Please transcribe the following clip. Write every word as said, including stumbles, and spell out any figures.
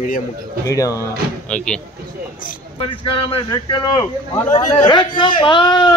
Medium medium okay. परिष्कार में देख के लोग एक सौ पाँच।